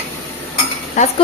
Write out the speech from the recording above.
Let's go.